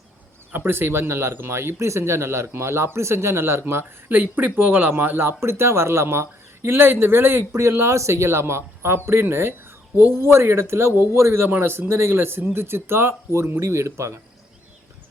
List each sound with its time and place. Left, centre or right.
0.5 s a man's voice: right
5.4 s a man's voice: right